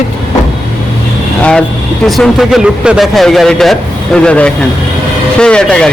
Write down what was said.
আর পিছন থেকে লুকটা দেখা এই গাড়িটার, এই যে দেখেন সেই একটা গাড়ি।